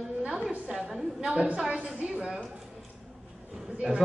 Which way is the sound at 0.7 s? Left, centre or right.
Centre.